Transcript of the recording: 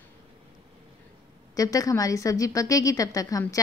जब तक हमारी सब्जी पकेगी तब तक हम चाय।